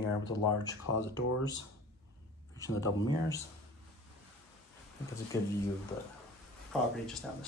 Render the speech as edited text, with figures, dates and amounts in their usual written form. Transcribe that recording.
Here with the large closet doors, featuring the double mirrors. I think that's a good view of the property just down the